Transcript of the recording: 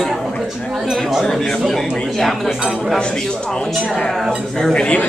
Yeah, I'm gonna give you a call. What's your And even.